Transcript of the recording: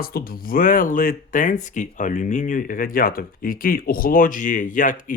Тут велетенський алюмінієвий радіатор, який охолоджує як і